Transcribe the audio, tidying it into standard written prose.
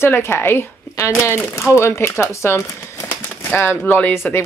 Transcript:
Still okay. And then Colton picked up some lollies that they've